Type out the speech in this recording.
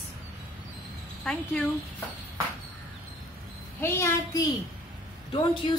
Thank you. Hey Aarti, don't you